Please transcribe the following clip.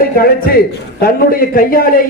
கழைச்சு தன்னுடைய கையாலேயே.